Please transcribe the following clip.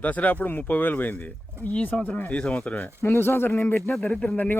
దసరా అప్పుడు 30,000 పోయింది. ఈ సంవత్సరమే. ఈ సంవత్సరమే. ముందు సంవత్సరం నేను పెట్టినా దరిద్రం దండిగా.